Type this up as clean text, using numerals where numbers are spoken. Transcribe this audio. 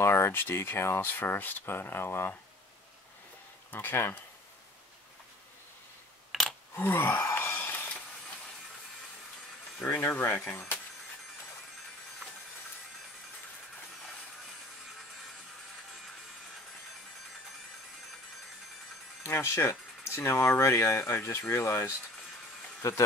Large decals first, but oh well. Okay. Very nerve-wracking. Oh shit. See, now already I just realized that